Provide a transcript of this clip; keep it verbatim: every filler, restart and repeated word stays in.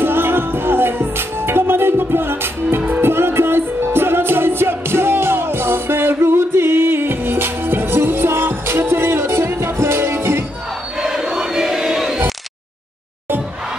Kama niko para, paradise, paradise, yeah. Amerudi, najuta yote nilotenda baby.